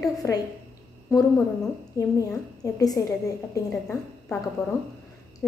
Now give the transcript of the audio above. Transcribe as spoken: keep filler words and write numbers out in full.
Fry மொறுமொறுன்னு எம்மியாக எப்படி செய்கிறது அப்படிங்கிறது தான் பார்க்க போகிறோம்.